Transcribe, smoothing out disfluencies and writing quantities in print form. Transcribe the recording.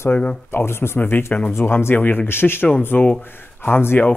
Autos müssen bewegt werden und so haben sie auch ihre Geschichte und so haben sie auch